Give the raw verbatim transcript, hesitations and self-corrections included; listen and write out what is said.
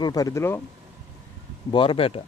పరిధిలో బోరపేట.